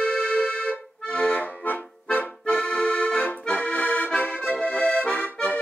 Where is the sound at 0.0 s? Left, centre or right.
Centre.